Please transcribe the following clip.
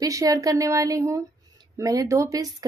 Share करने वाली हूँ। मैंने 2 पीस।